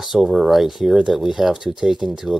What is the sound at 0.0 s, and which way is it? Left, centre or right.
Speech, centre.